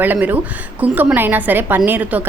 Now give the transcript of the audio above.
ఒకవేళ మీరు కుంకుమనైనా సరే పన్నీరుతో